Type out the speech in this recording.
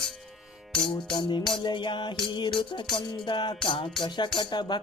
ಪೂತನೆ ಮೊಲೆಯ ಹೀರುತ ಕೊಂದ ಕಾಕಶಕಟ.